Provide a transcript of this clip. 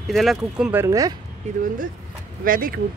இதெல்லாம் குக்கும்பருங்க. இது வந்து விதைக்கு.